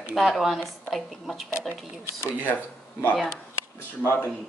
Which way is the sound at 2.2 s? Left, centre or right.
Left.